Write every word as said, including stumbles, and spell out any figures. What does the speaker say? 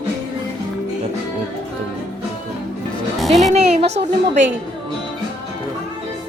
Dili ni, masud nimo be.